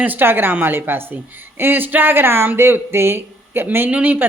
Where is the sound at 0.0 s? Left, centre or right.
Right.